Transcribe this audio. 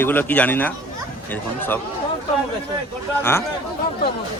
এগুলো কি জানি না, এরকম সব। হ্যাঁ।